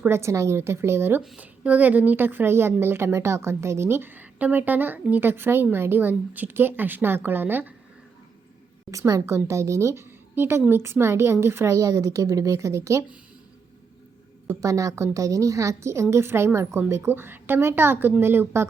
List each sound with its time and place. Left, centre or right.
0.1 s a woman's voice: right
1.4 s a woman's voice: right
8.9 s a woman's voice: right
14.6 s a woman's voice: right